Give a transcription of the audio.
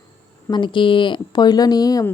మనకి పొయ్యిలోని.